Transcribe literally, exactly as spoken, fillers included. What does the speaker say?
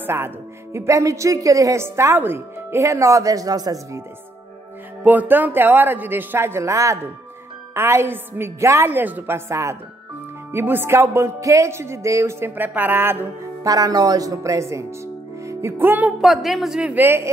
E permitir que Ele restaure e renove as nossas vidas. Portanto, é hora de deixar de lado as migalhas do passado e buscar o banquete de Deus tem preparado para nós no presente. E como podemos viver